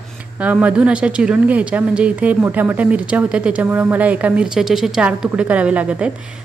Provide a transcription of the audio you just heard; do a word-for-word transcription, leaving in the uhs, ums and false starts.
मधून अशा चिरून घ्यायच्या. म्हणजे इथे मोठ्या मोठ्या मिरच्या होत्या, त्याच्यामुळं मला एका मिरच्याचे असे चार तुकडे करावे लागत आहेत.